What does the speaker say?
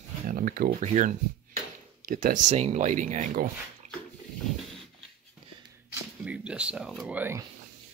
And let me go over here and get that same lighting angle. Move this out of the way.